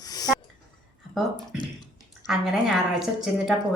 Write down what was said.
അപ്പോൾ അങ്ങനെ ഞായറാഴ്ച ഉച്ചതിരിഞ്ഞിട്ടാണ്.